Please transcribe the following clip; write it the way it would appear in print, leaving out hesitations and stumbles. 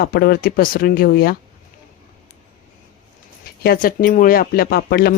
पापडवरती पसरून घेऊया. ह्या चटणीमुळे आपल्या पापडला.